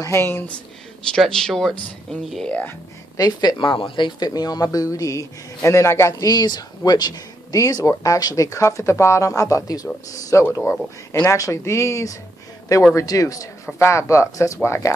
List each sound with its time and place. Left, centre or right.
0.0 s speech: left
1.1 s speech: centre
2.4 s speech: centre
3.2 s speech: left
4.6 s speech: left
6.1 s speech: left
10.3 s speech: left
11.2 s speech: left